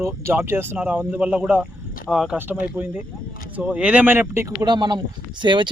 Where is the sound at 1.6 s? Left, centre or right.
Centre.